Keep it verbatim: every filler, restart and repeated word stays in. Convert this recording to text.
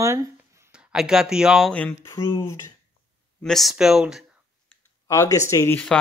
I got the all improved, misspelled August eighty-five.